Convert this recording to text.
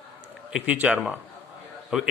1થી 4માં. હવે.